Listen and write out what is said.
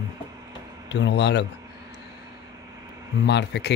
Doing a lot of modifications.